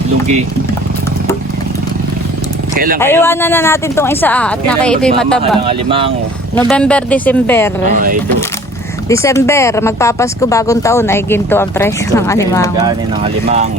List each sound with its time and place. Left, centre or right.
2.7 s speech: right
3.0 s speech: centre
5.6 s speech: centre
6.6 s speech: centre
9.0 s speech: centre
12.8 s speech: centre